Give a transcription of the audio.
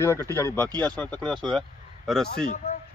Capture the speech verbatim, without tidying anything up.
कट्टी जानी। बाकी अस तकने सोया रस्सी।